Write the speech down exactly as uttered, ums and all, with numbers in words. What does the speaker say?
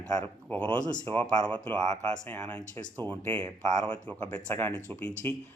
అంటారు. ఒకరోజు శివ పార్వతులు ఆకాశయానం చేస్తూ ఉంటే పార్వతి ఒక బిచ్చగాడిని చూపించి.